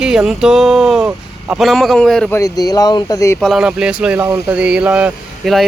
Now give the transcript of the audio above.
ఎంతో అపనమ్మకం ఏర్పడిద్ది. ఇలా ఉంటుంది, పలానా ప్లేస్లో ఇలా ఉంటుంది, ఇలా ఇలా.